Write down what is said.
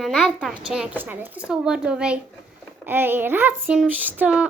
Na nartach, czy jakiejś na desce snowboardowej. Ej, rację, no przecież to.